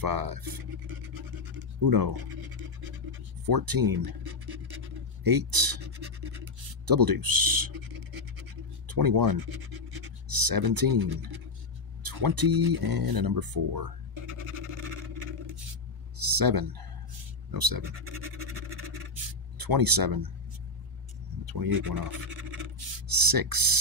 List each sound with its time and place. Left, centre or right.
0.0 s speech: right
1.9 s speech: right
3.4 s scratch: right
10.2 s speech: right
16.3 s speech: right
19.1 s a sound: right
21.5 s speech: right